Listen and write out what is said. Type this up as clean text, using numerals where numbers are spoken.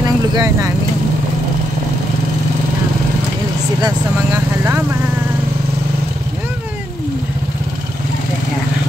Ng lugar namin. Mahilig sila sa mga halaman. Yan. Yeah.